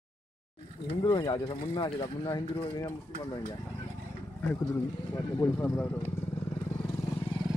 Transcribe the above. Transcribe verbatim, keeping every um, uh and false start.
Hindu Rohingya, जैसे मुन्ना है, Munna Hindu Rohingya, मुसलमान रोहिंग्या।